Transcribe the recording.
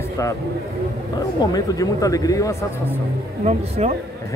Estado. Então é um momento de muita alegria e uma satisfação. O nome do senhor?